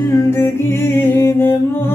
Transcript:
जिंदगी ने।